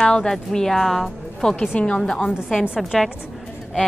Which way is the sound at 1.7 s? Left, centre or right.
Left.